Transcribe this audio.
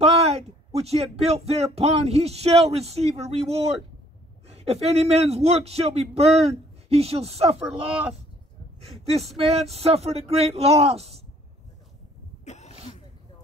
Abide which he had built thereupon, he shall receive a reward. If any man's work shall be burned, he shall suffer loss. This man suffered a great loss.